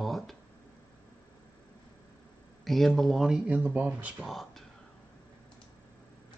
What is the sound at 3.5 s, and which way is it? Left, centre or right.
Speech, centre.